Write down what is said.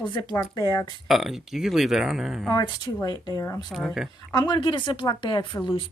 Ziploc bags. You could leave that on there. Oh, it's too late there. I'm sorry. Okay. I'm going to get a Ziploc bag for loose.